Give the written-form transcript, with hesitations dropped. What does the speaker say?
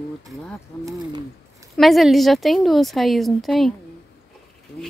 Outro lá pra não... Mas ali já tem duas raízes, não tem? Ah, é.